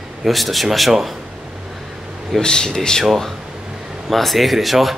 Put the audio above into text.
よしとしましょう。よしでしょう。まあセーフでしょう。